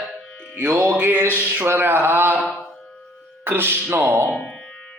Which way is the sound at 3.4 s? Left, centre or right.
Right.